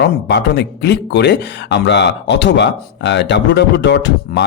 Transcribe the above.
বাটনে ক্লিক করে আমরা অথবা www.